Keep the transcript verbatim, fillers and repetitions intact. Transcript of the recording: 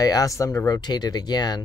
I asked them to rotate it again.